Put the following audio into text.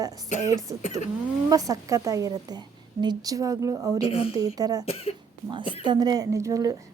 Sides ತುಂಬ ಸಖತ್ತಾಗಿರುತ್ತೆ. ನಿಜವಾಗ್ಲೂ ಅವರಿಗಂತೂ ಈ ಥರ ಮಸ್ತ್ ಅಂದರೆ ನಿಜವಾಗ್ಲೂ.